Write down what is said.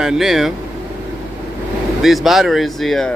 New. This battery is the